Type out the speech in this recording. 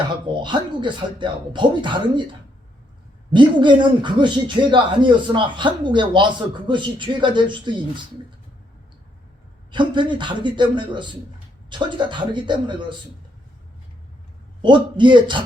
하고 한국에 살 때하고 법이 다릅니다. 미국에는 그것이 죄가 아니었으나 한국에 와서 그것이 죄가 될 수도 있습니다. 형편이 다르기 때문에 그렇습니다. 처지가 다르기 때문에 그렇습니다. 옷 위에.